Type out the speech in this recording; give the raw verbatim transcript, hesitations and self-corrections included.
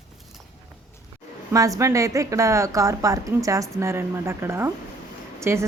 మా హస్బెండ్ అయితే ఇక్కడ కార్ పార్కింగ్ చేస్తున్నారనమాట. అక్కడ చేసే.